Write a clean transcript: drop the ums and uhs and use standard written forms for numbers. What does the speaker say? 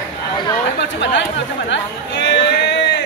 Đấy, bao chưa bẩn đấy, bao chưa bẩn đấy.